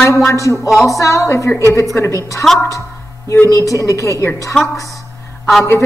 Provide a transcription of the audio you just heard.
Might want to also, if it's going to be tucked, you would need to indicate your tucks. If